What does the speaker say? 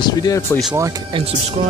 This video, please like and subscribe.